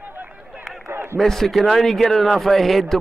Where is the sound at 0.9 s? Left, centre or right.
Right.